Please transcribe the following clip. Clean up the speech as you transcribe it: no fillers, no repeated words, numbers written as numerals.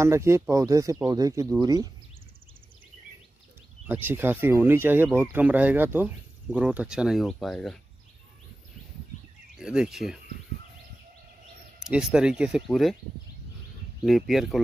ध्यान रखिए, पौधे से पौधे की दूरी अच्छी खासी होनी चाहिए, बहुत कम रहेगा तो ग्रोथ अच्छा नहीं हो पाएगा। ये देखिए, इस तरीके से पूरे नेपियर को।